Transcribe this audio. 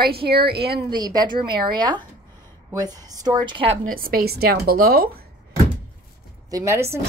Right here in the bedroom area with storage cabinet space down below, the medicine